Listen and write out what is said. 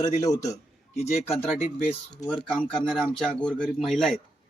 दिलं होतं की जे कंत्राटी बेसवर काम करणाऱ्या आमच्या गोरगरीब महिला आहेत.